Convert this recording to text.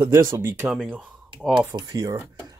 This will be coming off of here.